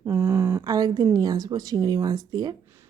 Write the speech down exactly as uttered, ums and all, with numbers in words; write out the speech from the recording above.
আরেকদিন নিয়ে আসবো চিংড়ি মাছ দিয়ে।